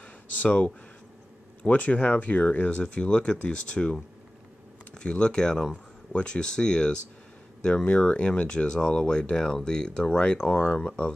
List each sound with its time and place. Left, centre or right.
0.4 s speech: left
4.9 s speech: centre